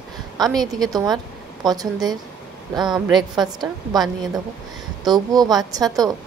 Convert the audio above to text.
আমি এদিকে তোমার পছন্দের ব্রেকফাস্টটা বানিয়ে দেবো। তবুও বাচ্চা তো।